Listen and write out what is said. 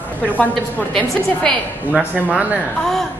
Però quant temps portem sense fer? Una setmana. Ah!